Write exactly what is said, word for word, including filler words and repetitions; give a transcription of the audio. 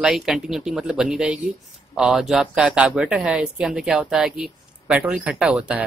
Continuity मतलब बनी रहेगी। और जो आपका कार्बोरेटर है इसके अंदर क्या होता है कि पेट्रोल इकट्ठा होता है।